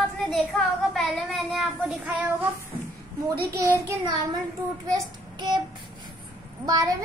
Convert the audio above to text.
आपने देखा होगा, पहले मैंने आपको दिखाया होगा मोदी केयर के नॉर्मल टूथपेस्ट के बारे में।